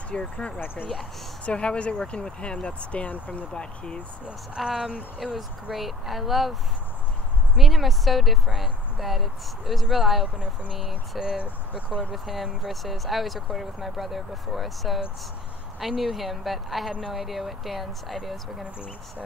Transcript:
Your current record. Yes. So how was it working with him? That's Dan from the Black Keys. Yes. It was great. Me and him are so different that it was a real eye-opener for me to record with him versus I always recorded with my brother before, so I knew him, but I had no idea what Dan's ideas were going to be. So.